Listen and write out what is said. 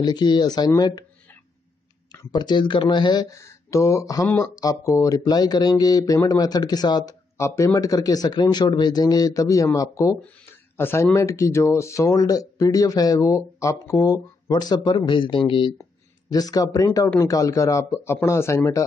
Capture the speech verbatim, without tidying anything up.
लिखिए assignment purchase करना है, तो हम आपको रिप्लाई करेंगे पेमेंट मेथड के साथ। आप पेमेंट करके स्क्रीनशॉट भेजेंगे तभी हम आपको असाइनमेंट की जो sold P D F है वो आपको व्हाट्सएप पर भेज देंगे, जिसका प्रिंट आउट निकाल कर आप अपना असाइनमेंट।